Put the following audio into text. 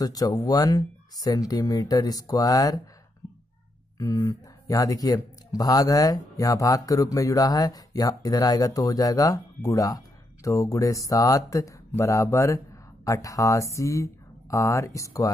154 centimetre square. यहाँ देखिए भाग है, यहाँ भाग के रूप में जुड़ा है, यहाँ इधर आएगा तो हो जाएगा गुणा, तो गुणे 7 बराबर 88 r²।